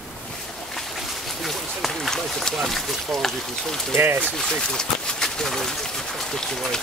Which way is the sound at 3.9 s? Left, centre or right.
Right.